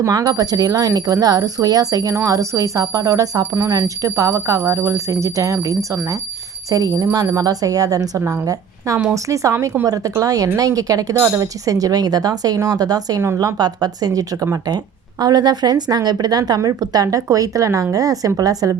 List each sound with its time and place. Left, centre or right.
0.0 s speech: right
13.2 s speech: right
13.6 s a woman's voice: right